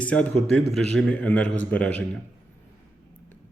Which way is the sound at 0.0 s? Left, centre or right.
Centre.